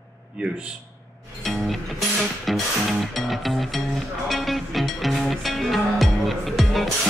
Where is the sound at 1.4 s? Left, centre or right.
Centre.